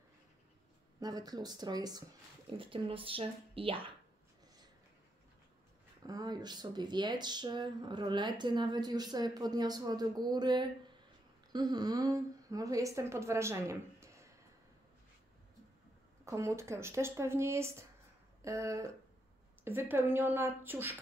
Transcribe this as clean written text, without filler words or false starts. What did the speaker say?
Nawet lustro jest i w tym lustrze ja. O, już sobie wietrzy, rolety nawet już sobie podniosła do góry. Może jestem pod wrażeniem. Komódka już też pewnie jest wypełniona ciuszkami.